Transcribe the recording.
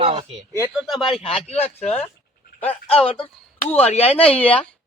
આવે છે. એ તો તમારી સાચી વાત છે, પણ હવે તો તું હરિયાય નહીં યાર.